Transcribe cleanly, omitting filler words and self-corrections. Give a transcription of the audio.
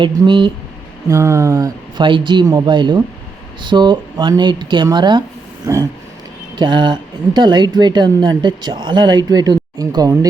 Redmi 5G mobile. So 18 camera. ఎంత light weight ఉందంటే చాలా లైట్ వెయిట్ ఉంది. ఇంకా ఉండి.